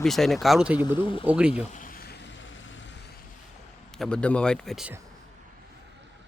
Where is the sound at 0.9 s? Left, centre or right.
Left.